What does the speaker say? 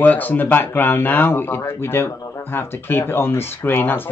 Works in the background now. We don't have to keep it on the screen. That's